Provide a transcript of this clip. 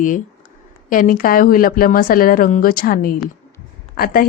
यांनी काय होईल, आपल्या मसाल्याला रंग छान येईल. आता.